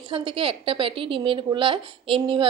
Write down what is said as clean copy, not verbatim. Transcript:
এখান থেকে একটা প্যাটি ডিমের গোলায় এমনিভাবে।